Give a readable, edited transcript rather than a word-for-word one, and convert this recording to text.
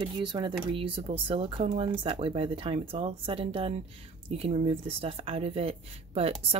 Could use one of the reusable silicone ones. That way by the time it's all said and done, you can remove the stuff out of it. But some